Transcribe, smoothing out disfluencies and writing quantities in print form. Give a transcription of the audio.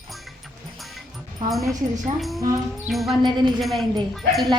అవునే శిరీష, నువ్వన్నది నిజమైంది. ఇలా.